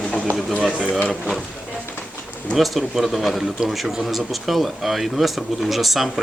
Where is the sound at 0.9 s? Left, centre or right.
Left.